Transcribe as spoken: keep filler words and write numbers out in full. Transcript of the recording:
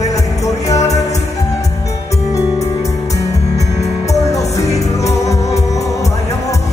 De la historia de mí, por los siglos hay amor.